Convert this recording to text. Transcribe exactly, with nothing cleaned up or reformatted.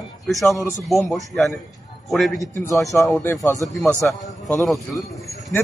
Ve şu an orası bomboş. Yani oraya bir gittiğim zaman şu an orada en fazla bir masa falan oturuyordur. Ne